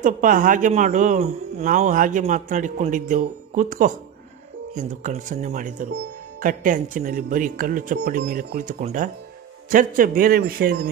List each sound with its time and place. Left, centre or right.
0.0 s speech: right